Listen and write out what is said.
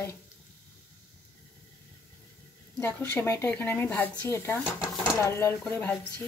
দেখো সেমাইটা এখানে আমি ভাজছি, এটা লাল লাল করে ভাজছি।